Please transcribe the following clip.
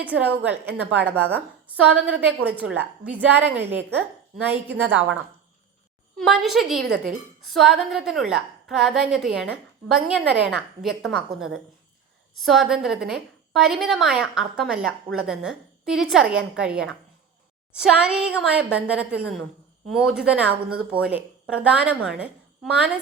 ചിറകുകൾ എന്ന പാഠഭാഗം സ്വാതന്ത്ര്യത്തെക്കുറിച്ചുള്ള വിചാരങ്ങളിലേക്ക് നയിക്കുന്നതാവണം. മനുഷ്യജീവിതത്തിൽ സ്വാതന്ത്ര്യത്തിനുള്ള പ്രാധാന്യത്തെയാണ് ഭംഗ്യന്തരേണ വ്യക്തമാക്കുന്നത്. സ്വാതന്ത്ര്യത്തിന് പരിമിതമായ അർത്ഥമല്ല ഉള്ളതെന്ന് തിരിച്ചറിയാൻ കഴിയണം. ശാരീരികമായ ബന്ധനത്തിൽ നിന്നും മോചിതനാകുന്നത് പോലെ പ്രധാനമാണ്.